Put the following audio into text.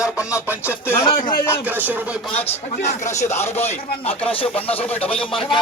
50, 75, 1100 रुपये 5, 1110 रुपये, 1150 रुपये डबल एम.